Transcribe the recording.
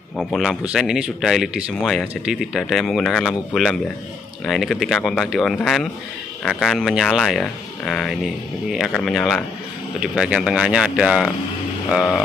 Maupun lampu sen ini sudah LED semua ya, jadi tidak ada yang menggunakan lampu bolam ya. Nah, ini ketika kontak di on kan akan menyala ya. Nah, ini akan menyala. Di bagian tengahnya ada